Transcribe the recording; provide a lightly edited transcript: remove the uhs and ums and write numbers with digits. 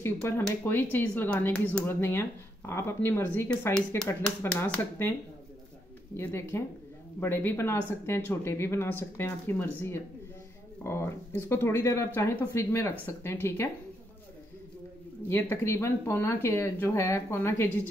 इसके ऊपर हमें कोई चीज़ लगाने की ज़रूरत नहीं है, आप अपनी मर्ज़ी के साइज़ के कटलेट्स बना सकते हैं। ये देखें, बड़े भी बना सकते हैं, छोटे भी बना सकते हैं, आपकी मर्ज़ी है। और इसको थोड़ी देर आप चाहें तो फ्रिज में रख सकते हैं, ठीक है। ये तकरीबन पौना केजी।